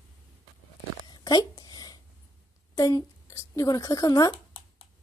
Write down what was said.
Okay, then you're going to click on that.